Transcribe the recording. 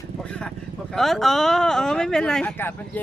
พ่อค้า อ๋ออ๋ออ๋อไม่เป็นไร อากาศมันเย็น